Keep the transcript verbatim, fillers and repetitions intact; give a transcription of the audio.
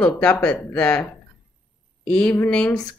Looked up at the evening.